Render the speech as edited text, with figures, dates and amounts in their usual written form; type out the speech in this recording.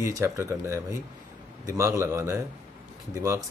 ये चैप्टर करना है भाई, दिमाग लगाना है, दिमाग।